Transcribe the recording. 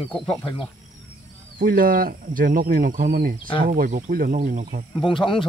Kokphok phaimo. Puila je nokni nongkharmani, sabo bai bo puila nokni nongkhar? Bung song.